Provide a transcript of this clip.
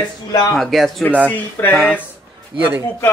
चूल्हा, हाँ, गैस चूल्हा, प्रेस, ये देखिए।